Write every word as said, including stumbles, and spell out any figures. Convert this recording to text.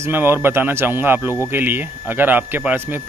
मैं और बताना चाहूँगा आप लोगों के लिए, अगर आपके पास में।